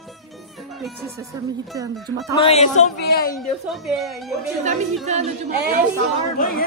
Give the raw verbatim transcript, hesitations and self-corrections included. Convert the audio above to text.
Letícia, você tá me irritando de uma tal forma. Mãe, eu sou B ainda, eu sou B ainda. Você tá me irritando de uma tal forma.